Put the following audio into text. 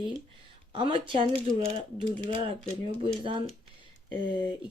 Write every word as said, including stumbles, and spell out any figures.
Değil. Ama kendi durdurarak, durdurarak dönüyor. Bu yüzden e,